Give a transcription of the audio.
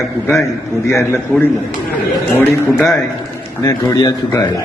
કૂટાય, કોદિયા એટલે કોળી, હોળી કૂટાય ને ઢોળિયા ચૂંટાય.